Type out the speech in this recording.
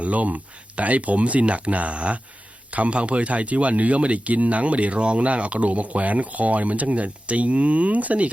ล่ม แต่ไอ้ผมสิหนักหนา คำพังเพยไทยที่ว่าเนื้อไม่ได้กินหนังไม่ได้รองนั่งเอากระดูกมาแขวนคอมันช่างจะจริงซะนี่